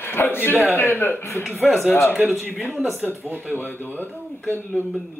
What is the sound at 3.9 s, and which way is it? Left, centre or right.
Speech, left.